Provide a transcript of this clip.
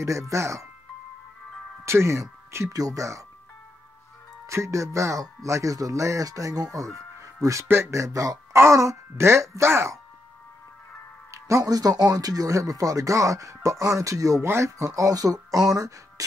That vow to him. Keep your vow. Treat that vow like it's the last thing on earth. Respect that vow. Honor that vow. Don't just don't honor to your heavenly Father God, but honor to your wife and also honor